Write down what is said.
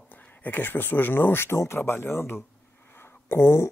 É que as pessoas não estão trabalhando com